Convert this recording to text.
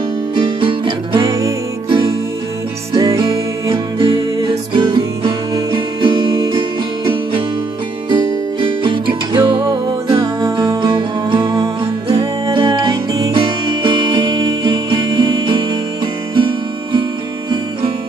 And make me stay in disbelief that you're the one that I need.